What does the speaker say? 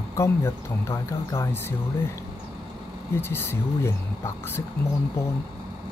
今日同大家介紹呢，呢支小型白色 mon 波。